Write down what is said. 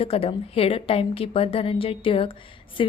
Kadam, head timekeeper Dhananjay Tilak, civil.